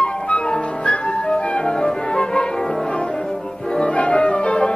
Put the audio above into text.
(no speech)